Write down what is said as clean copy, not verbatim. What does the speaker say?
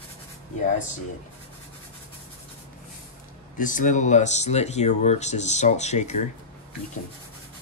Yeah, I see it. This little slit here works as a salt shaker. You can